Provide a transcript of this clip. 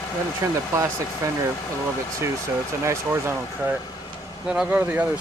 I had to trim the plastic fender a little bit too, so it's a nice horizontal cut. Then I'll go to the other